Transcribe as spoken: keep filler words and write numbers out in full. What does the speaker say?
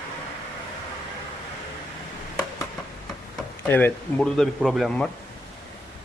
Evet, burada da bir problem var.